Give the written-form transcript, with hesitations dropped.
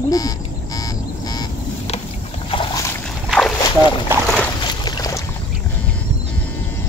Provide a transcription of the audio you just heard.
Bulig. Sa akin.